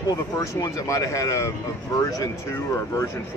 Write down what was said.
Well, the first ones that might have had a version 2 or a version 4.